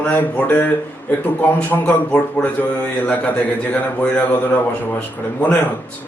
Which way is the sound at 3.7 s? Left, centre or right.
Centre.